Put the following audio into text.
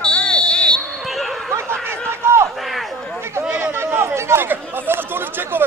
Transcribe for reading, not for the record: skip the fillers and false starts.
Стойко, ти, Стойко! Стига, стига, Стойко, стига! А сега защо ли чеква, бе?